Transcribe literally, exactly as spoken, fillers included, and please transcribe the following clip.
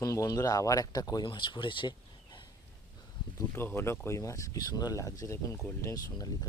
বন্ধুরা, আবার একটা কই মাছ পড়েছে, দুটো হলো কই মাছ। কি সুন্দর লাগছে দেখুন, গোল্ডেন সোনালি।